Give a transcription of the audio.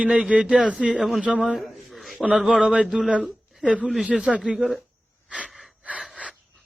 নাই, গেটে আছি, এমন সময় ওনার বড় ভাই দুলাল, হে পুলিশের চাকরি করে।